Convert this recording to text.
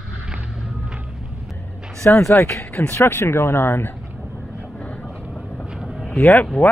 Sounds like construction going on. Yep, wow.